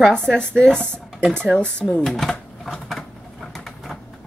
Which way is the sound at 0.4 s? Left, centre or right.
Centre.